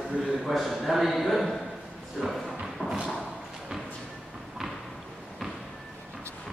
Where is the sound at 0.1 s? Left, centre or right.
Centre.